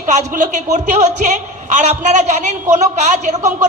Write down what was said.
কাজগুলোকে করতে হচ্ছে। আর আপনারা জানেন, কোনো কাজ এরকম করে।